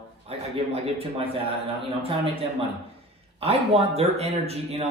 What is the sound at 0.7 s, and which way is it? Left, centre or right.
Speech, right.